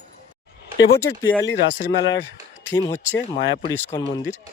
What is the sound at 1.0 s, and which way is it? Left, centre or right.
Speech, centre.